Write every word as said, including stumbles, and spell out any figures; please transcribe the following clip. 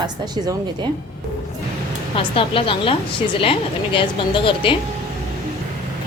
Pasta शिजवून घेते. Pasta आपला चांगला शिजला आहे. आता मी गॅस बंद करते.